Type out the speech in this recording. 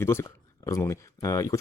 Відосик розмовний. І хочу.